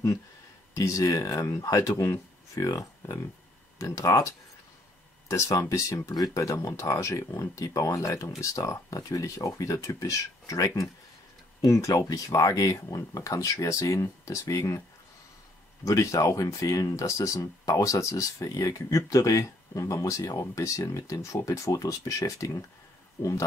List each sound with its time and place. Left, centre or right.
0.7 s speech: left
5.3 s speech: left
15.8 s speech: left
23.2 s speech: left